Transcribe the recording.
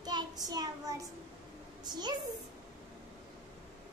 त्याच्यावर चीज.